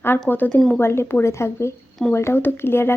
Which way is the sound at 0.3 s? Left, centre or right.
Left.